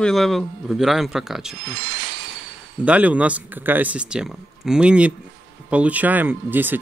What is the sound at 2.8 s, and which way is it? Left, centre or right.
Speech, centre.